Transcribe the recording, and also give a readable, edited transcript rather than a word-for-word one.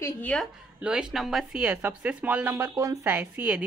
Here lowest number C है, सबसे small number कौन सा है? सी है।